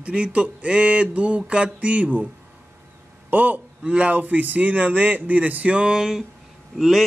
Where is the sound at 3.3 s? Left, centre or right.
Right.